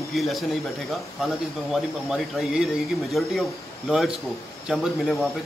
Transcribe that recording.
वकील ऐसे नहीं बैठेगा। हालांकि हमारी ट्राई यही रहेगी कि majority of lawyers को चैम्बर मिले वहाँ पे।